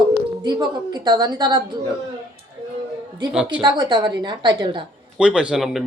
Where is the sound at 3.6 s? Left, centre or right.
Centre.